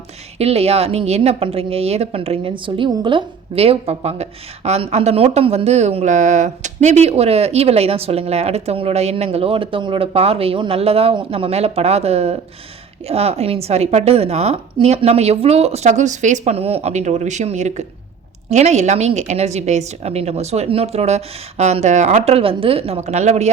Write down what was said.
இல்லையா, நீங்கள் என்ன பண்ணுறீங்க, ஏது பண்ணுறீங்கன்னு சொல்லி உங்களை வேவ் பார்ப்பாங்க. அந்த நோட்டம் வந்து உங்களை மேபி ஒரு ஈவில் ஐ தான் சொல்லுங்களேன். அடுத்தவங்களோட எண்ணங்களோ அடுத்தவங்களோட பார்வையோ நல்லதாக நம்ம மேலே படாத, ஐ மீன் சாரி, பட்டதுன்னா நம்ம எவ்வளோ ஸ்ட்ரகிள்ஸ் ஃபேஸ் பண்ணுவோம் அப்படின்ற ஒரு விஷயம் இருக்குது. ஏன்னா எல்லாமே இங்கே எனர்ஜி பேஸ்டு அப்படின்ற போது, ஸோ இன்னொருத்தரோட அந்த ஆற்றல் வந்து நமக்கு நல்லபடியாக.